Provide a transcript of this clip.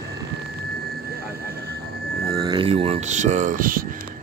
He wants us.